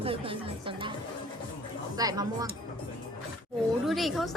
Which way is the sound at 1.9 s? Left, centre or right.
Centre.